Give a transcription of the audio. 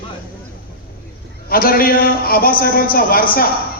आदरणीय आबासाहेबांचा वारसा.